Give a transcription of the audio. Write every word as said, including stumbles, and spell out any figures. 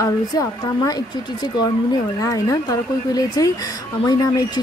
चाहिँ हप्तामा एकचोटि चाहिँ गर्नु नै होला होइन, तर कोही कोहीले चाहिँ महिनामा एकचोटि।